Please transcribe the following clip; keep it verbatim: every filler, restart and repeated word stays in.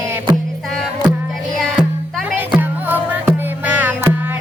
પીરસા ભોજનિયા, તમે જમો. માં.